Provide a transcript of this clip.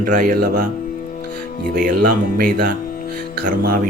அல்லவா? இவையெல்லாம் உண்மைதான். கர்மாவின்.